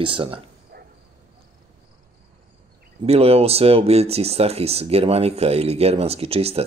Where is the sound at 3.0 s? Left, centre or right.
Right.